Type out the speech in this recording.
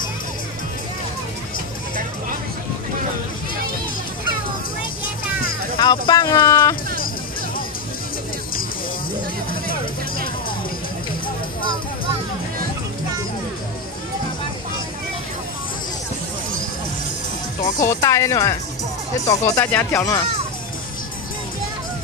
好棒哦！大口袋呢？这大口袋真跳呢。